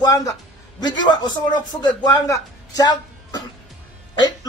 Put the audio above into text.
Eggwanga. Bigirwa, osobola okufuga eggwanga?